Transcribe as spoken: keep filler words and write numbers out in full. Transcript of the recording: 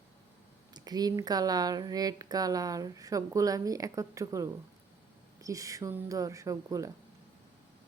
Green colour, red colour সবগুলো আমি একত্র করব। কি সুন্দর সবগুলা।